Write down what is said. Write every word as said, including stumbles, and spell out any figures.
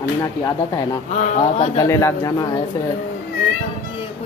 अमीना की आदत है ना, हाँ, आकर गले लग जाना ऐसे।